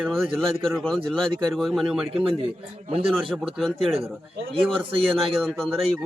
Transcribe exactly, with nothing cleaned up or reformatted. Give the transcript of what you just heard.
ಜಿಲ್ಲಾಧಿಕಾರಿಗಳು ಜಿಲ್ಲಾಧಿಕಾರಿಗೆ ಹೋಗಿ ಮನವಿ ಮಾಡ್ಕೊಂಡ್ ಬಂದ್ವಿ. ಮುಂದಿನ ವರ್ಷ ಬಿಡ್ತೀವಿ ಅಂತ ಹೇಳಿದರು. ಈ ವರ್ಷ ಏನಾಗಿದೆ ಅಂತಂದ್ರೆ ಈಗ.